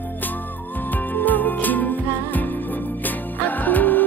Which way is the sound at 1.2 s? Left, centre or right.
Left.